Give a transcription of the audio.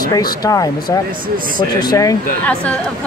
Space-time, is that what you're saying? Also,